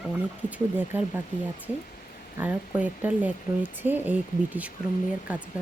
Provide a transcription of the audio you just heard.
অনেক কিছু দেখার বাকি আছে। আরও কয়েকটা লেক রয়েছে এই ব্রিটিশ কলম্বিয়ার।